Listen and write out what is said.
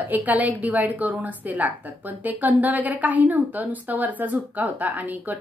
एकाला एक डिवाइड करूनच ते लागतात. पण ते कंद वगैरे काही नव्हतं, नुसतं वरचा झुपका होता आणि कट.